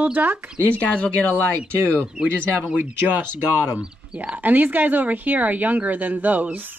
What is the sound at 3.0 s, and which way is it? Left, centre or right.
Speech, right.